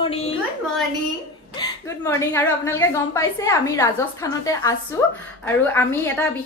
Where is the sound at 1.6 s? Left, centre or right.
Centre.